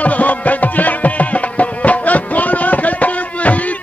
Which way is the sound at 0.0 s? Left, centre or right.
Left.